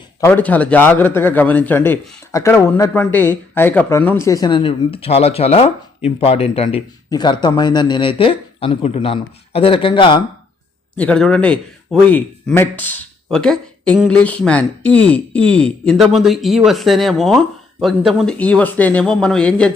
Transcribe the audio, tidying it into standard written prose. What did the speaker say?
కాబట్టి చాలా జాగ్రత్తగా గమనించండి. అక్కడ ఉన్నటువంటి ఆ యొక్క ప్రొనౌన్సియేషన్ అనేటువంటి చాలా చాలా ఇంపార్టెంట్ అండి. మీకు అర్థమైందని నేనైతే అనుకుంటున్నాను. అదే రకంగా ఇక్కడ చూడండి, we met, okay, English man, ఈ ఇంతకుముందు ఈ వస్తేనేమో మనం ఏం